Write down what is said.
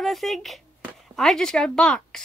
I think. I just got a box.